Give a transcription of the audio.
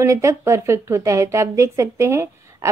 होने तक परफेक्ट होता है। तो आप देख सकते हैं।